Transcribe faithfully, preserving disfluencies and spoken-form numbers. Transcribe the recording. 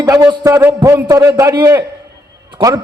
ব্যবস্থার অভ্যন্তরে দাঁড়িয়ে।